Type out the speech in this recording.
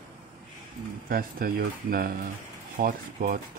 First, use the hotspot.